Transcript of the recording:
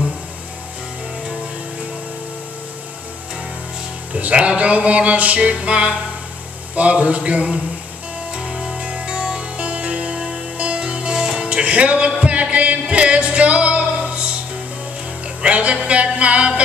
'Cause I don't want to shoot my father's gun. To hell with packing pistols, I'd rather pack my